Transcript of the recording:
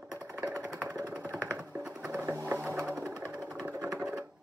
(no speech)